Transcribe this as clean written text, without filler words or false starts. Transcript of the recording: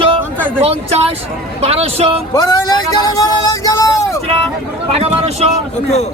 50, 1200। বড় ইলিশ গেল, বড় ইলিশ গেল। টাকা 1200।